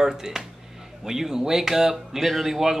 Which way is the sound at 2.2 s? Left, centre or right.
Centre.